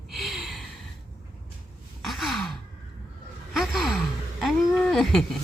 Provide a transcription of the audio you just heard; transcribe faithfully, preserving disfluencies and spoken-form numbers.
아가, 아가, 아유.